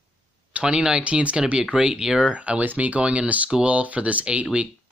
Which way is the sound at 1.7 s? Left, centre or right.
Right.